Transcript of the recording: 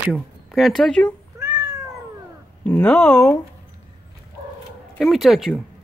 You. Can I touch you? No. Let me touch you.